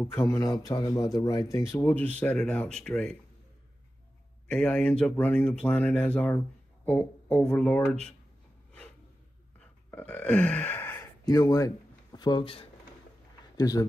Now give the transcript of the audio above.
Coming up, talking about the right thing. So we'll just set it out straight. AI ends up running the planet as our overlords. You know what, folks? There's a